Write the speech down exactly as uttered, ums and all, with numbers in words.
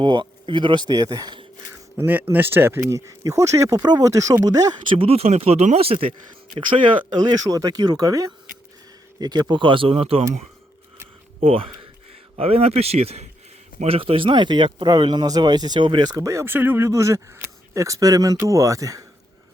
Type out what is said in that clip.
О, відростити. Вони не щеплені. І хочу я попробувати, що буде, чи будуть вони плодоносити, якщо я лишу отакі рукави, як я показував на тому. О, а ви напишіть. Може, хтось знаєте, як правильно називається ця обрізка, бо я взагалі люблю дуже експериментувати.